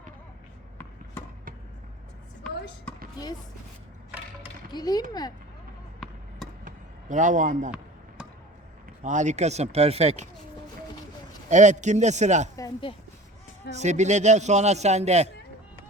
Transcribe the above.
Siboş. Yes. Geleyim mi? Bravo Handan. Harikasın. Perfect. Evet, kimde sıra? Bende. Sebile'de, sonra sende.